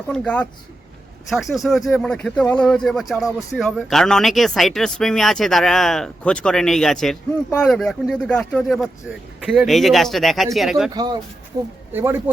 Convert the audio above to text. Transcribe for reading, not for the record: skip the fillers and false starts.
এখন গাছ সাকসেস হয়েছে, মানে খেতে ভালো হয়েছে, এবার চারা অবশ্যই হবে। কারণ অনেকে সাইট্রাস প্রেমী আছে, তারা খোঁজ করেন এই গাছের। পাওয়া যাবে। এখন যেহেতু গাছটা হচ্ছে, এবার খেয়ে এই যে গাছটা দেখাচ্ছি আরেকবার। এবারই।